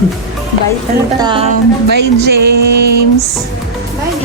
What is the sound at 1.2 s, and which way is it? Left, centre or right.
Speech, centre.